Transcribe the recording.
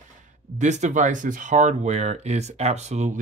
This device's hardware is absolutely